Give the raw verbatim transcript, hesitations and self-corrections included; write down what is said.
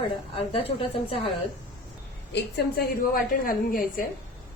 अर्धा छोटा चमचा हळद, एक चमचा हिरवं वाटण घालून घ्यायचंय.